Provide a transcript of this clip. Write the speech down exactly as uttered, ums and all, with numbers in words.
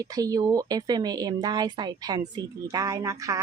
ทยุ เอฟ เอ็ม เอ เอ็ม ได้ใส่แผ่น ซี ดี ได้นะคะ